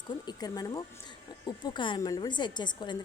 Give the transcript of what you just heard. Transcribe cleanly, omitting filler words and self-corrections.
ఇక్కడ మనము ఉప్పు కారం అనేటువంటి సెట్ చేసుకోవాలి.